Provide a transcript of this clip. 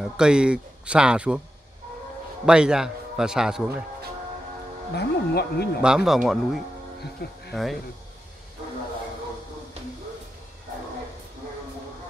Cây xà xuống, bay ra và xà xuống đây. Bám vào ngọn núi nhỏ. Bám vào ngọn núi. Đấy.